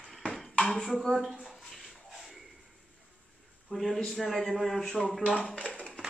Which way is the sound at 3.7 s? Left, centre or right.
Centre.